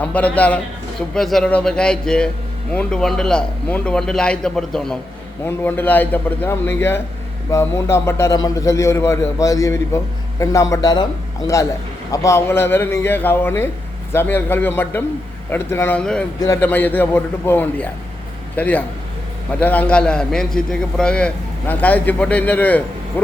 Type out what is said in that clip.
நம்பரை தரேன். சுப்பேஸ்வரோட போய் காய்ச்சி 3 வண்டில் ஆயத்தப்படுத்தணும். 3 வண்டில் ஆயத்தப்படுத்தினா நீங்கள் இப்போ 3ஆம் பட்டாரம் என்று சொல்லி ஒரு பகுதியை விரிப்போம், 2ஆம் பட்டாரம் அங்கால. அப்போ அவங்கள வேறு நீங்கள் கவனி சமையல் கல்வியை மட்டும் எடுத்துக்கணும் வந்து திரட்ட மையத்துக்கு போட்டுட்டு போக வேண்டியா. சரியா? மற்றது அங்கால மெயின் சீட்டுக்கு பிறகு நான் கதைச்சி போட்டு இன்னொரு.